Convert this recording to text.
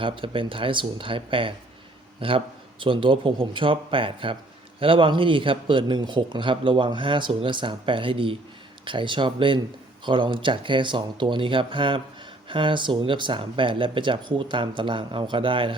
ครับจะเป็นท้าย 0 ท้าย 8 นะครับ ส่วนตัวผมชอบ 8 ครับ และระวังให้ดีครับ เปิด 16 นะครับ ระวัง 50 กับ 38 ให้ดี ใครชอบเล่นก็ลองจัดแค่ 2 ตัวนี้ครับ 5 50 กับ 38 และไปจับคู่ตามตารางเอาก็ได้นะครับ